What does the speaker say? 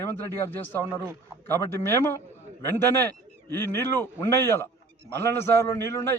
రేవంత్ రెడ్డి గారు చేస్తూ ఉన్నారు. కాబట్టి మేము వెంటనే ఈ నీళ్లు ఉన్నాయి, ఇలా మల్లన్న సాగర్లో నీళ్లున్నాయి.